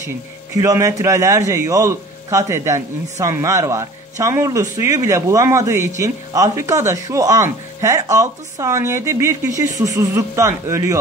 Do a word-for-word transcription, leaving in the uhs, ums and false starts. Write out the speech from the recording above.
Kilometrelerce yol kat eden insanlar var. Çamurlu suyu bile bulamadığı için Afrika'da şu an her altı saniyede bir kişi susuzluktan ölüyor.